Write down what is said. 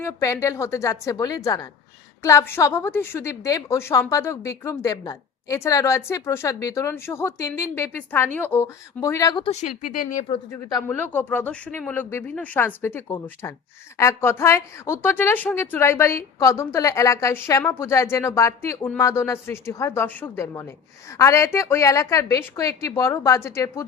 প্যান্ডেল হতে যাচ্ছে বলে জানান ক্লাব সভাপতি সুদীপ দেব ও সম্পাদক বিক্রম দেবনাথ। এছাড়া রয়েছে প্রসাদ বিতরণ সহ 3 দিন ব্যাপী স্থানীয় ও বহিরাগত শিল্পীদের নিয়ে প্রতিযোগিতামূলক ও প্রদর্শনীমূলক বিভিন্ন সাংস্কৃতিক অনুষ্ঠান। এক কথায়, উত্তর জেলার সঙ্গে চুরাইবাড়ি কদমতলা এলাকায় শ্যামা পূজায় যেন বাড়তি উন্মাদনা সৃষ্টি হয় দর্শকদের মনে। আর এতে ওই এলাকার বেশ কয়েকটি বড় বাজেটের পুজো।